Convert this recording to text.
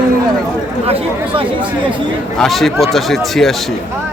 80, 85, 86। 80, 85, 86।